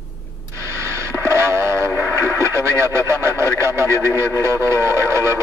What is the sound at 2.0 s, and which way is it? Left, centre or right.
Speech, right.